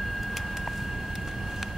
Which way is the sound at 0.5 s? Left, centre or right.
Centre.